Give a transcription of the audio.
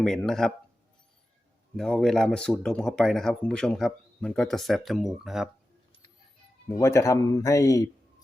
เหม็นนะครับ แล้วเวลามันสูดดมเข้าไปนะครับคุณผู้ชมครับ มันก็จะแสบจมูกนะครับ หรือว่าจะทำให้